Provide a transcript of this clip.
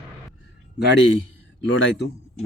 ಗಾಡಿ ಲೋಡ್ ಆಯಿತು.